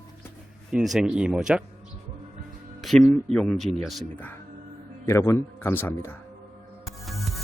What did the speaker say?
인생 이모작 김용진이었습니다. 여러분 감사합니다.